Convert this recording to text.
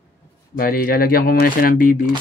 Bali, lalagyan ko muna siya ng BB.